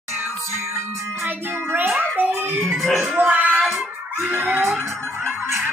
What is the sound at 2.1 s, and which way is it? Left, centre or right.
Music, right.